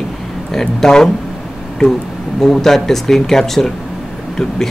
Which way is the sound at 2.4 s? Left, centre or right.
Centre.